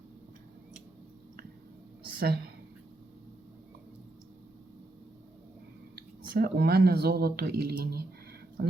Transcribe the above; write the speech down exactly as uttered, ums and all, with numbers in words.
Все. Це у мене золото і лінії.